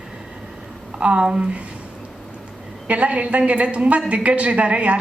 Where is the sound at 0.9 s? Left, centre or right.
Right.